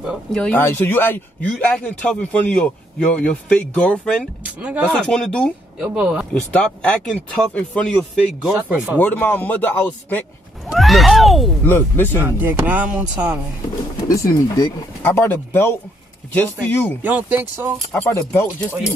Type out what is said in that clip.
Yo, you. All right, so you acting tough in front of your fake girlfriend? Oh my God. That's what you want to do? Yo, bro. Yo, stop acting tough in front of your fake girlfriend. Word of my mother, I was spent. Look, look, listen to me. Nah, Dick, now I'm on time. Listen to me, Dick. I bought a belt just for you. You don't think so? I bought a belt just for you.